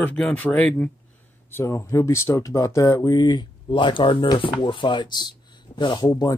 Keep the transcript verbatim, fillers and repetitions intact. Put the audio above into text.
Gun for Aiden, so he'll be stoked about that. We like our Nerf war fights. Got a whole bunch.